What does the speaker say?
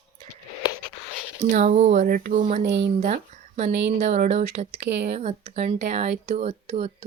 ನಾವು ಹೊರಟ್ವು ಮನೆಯಿಂದ. ಮನೆಯಿಂದ ಹೊರಡೋ ಅಷ್ಟೊತ್ತಿಗೆ 10 ಗಂಟೆ ಆಯಿತು. 10, 10.